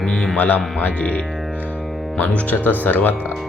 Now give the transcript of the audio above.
मी, मला, माझे. मनुष्याचा सर्वात.